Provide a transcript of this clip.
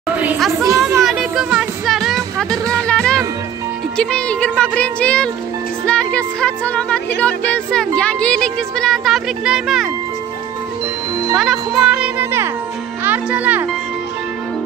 Assalomu alaykum azizlarim, qadrdonlarim. 2021-yil sizlarga sihat salomatlik olib kelsin. Yangi yilingiz bilan tabriklayman. Mana Humo Arenada archalar.